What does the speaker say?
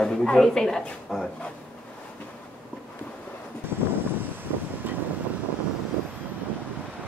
I say that. Alright.